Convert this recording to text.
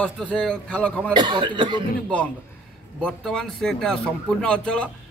ସେ ଖାଲ ଖମାରେ ଭର୍ତ୍ତି କରିଦେଉଛନ୍ତି, ବନ୍ଦ। ବର୍ତ୍ତମାନ ସେଟା ସମ୍ପୂର୍ଣ୍ଣ ଅଚଳ।